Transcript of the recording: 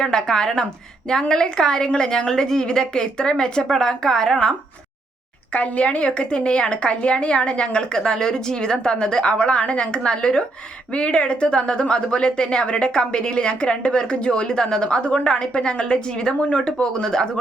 കാരണം ഞങ്ങളെ കാര്യങ്ങൾ, ഞങ്ങളുടെ ജീവിതമൊക്കെ ഇത്രയും മെച്ചപ്പെടാൻ കാരണം കല്യാണിയൊക്കെ തന്നെയാണ്. കല്യാണിയാണ് ഞങ്ങൾക്ക് നല്ലൊരു ജീവിതം തന്നത്. അവളാണ് ഞങ്ങൾക്ക് നല്ലൊരു വീടെടുത്ത് തന്നതും അതുപോലെ തന്നെ അവരുടെ കമ്പനിയിൽ ഞങ്ങൾക്ക് രണ്ടുപേർക്കും ജോലി തന്നതും. അതുകൊണ്ടാണ് ഇപ്പം ഞങ്ങളുടെ ജീവിതം മുന്നോട്ട് പോകുന്നത്.